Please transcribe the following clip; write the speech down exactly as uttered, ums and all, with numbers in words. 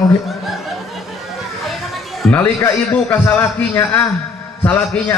Nalika ibu ka salakinya ah, salakinya.